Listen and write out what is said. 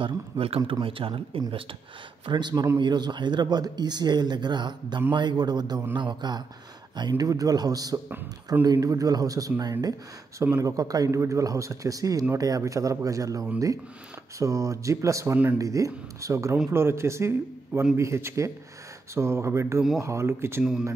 Welcome to my channel Invest. Friends, మనం ఈరోజు Hyderabad ECIL దగ్గర దమ్మాయిగూడ వద్ద ఉన్న ఒక ఇండివిజువల్ హౌస్, రెండు ఇండివిజువల్ హౌసెస్ ఉన్నాయండి. సో మనకు ఒక్కొక్క ఇండివిజువల్ హౌస్ వచ్చేసి 150 చదరపు గజాల్లో ఉంది. సో G+1 అండి ఇది. So ground floor వచ్చేసి 1 BHK. So ఒక bedroom, hall, kitchen ఉందండి.